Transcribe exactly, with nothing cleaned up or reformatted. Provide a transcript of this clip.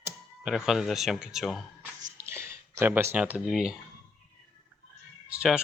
Переходимо до зйомки цього. Треба зняти дві стяжки.